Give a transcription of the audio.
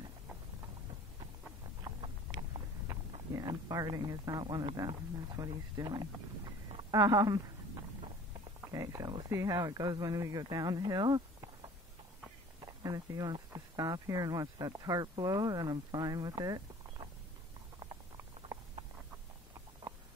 Yeah, and farting is not one of them, and that's what he's doing. Okay, so we'll see how it goes when we go down the hill. And if he wants to stop here and watch that tarp blow, then I'm fine with it.